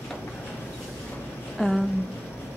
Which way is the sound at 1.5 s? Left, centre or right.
Centre.